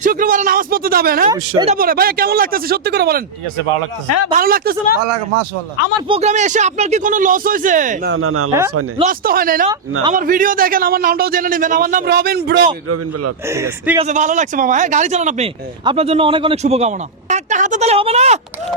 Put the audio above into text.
শুক্রবারে নামাজ পড়তে যাবেন? হ্যাঁ, এটা পরে ভাইয়া কেমন লাগতেছে সত্যি করে বলেন? ঠিক আছে, ভালো লাগতেছে। হ্যাঁ, ভালো লাগতেছে না? মাশাআল্লাহ। আমার প্রোগ্রামে এসে আপনার কি কোনো লস হয়েছে? না না না, লস হয় নাই। লস তো হয় নাই না? না। আমার ভিডিও দেখেন, আমার নামটাও জেনে নেবেন, আমার নাম রবিন ব্রো। রবিন ব্লগ, ঠিক আছে। ঠিক আছে, ভালো লাগছে মামা। হ্যাঁ, গাড়ি চালান আপনি, আপনার জন্য অনেক অনেক শুভকামনা। একটা হাতে তাহলে হবে না?